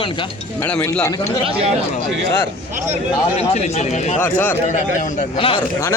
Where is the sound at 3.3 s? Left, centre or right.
Left.